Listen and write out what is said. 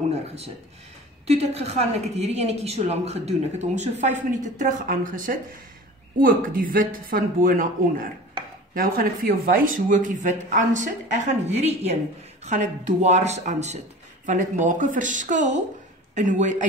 Onder gesit. Toe het ek gegaan, ek het hierdie enetjie so lank gedoen. Ek het hom so 5 minute terug aangesit, ook die wit van bo na onder. Nou gaan ek vir jou wys hoe ek die wit aansit. Ek gaan hierdie een, gaan ek dwars aansit, want dit maak 'n verskil in hoe hy